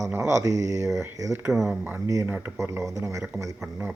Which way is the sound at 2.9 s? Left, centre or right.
Right.